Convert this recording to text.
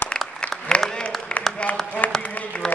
There it is, the 2014 8-year-old.